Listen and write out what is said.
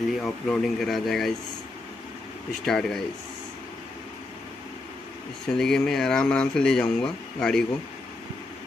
Off roading करा जाए guys, start guys. इसलिए मैं आराम आराम से ले जाऊंगा गाड़ी को।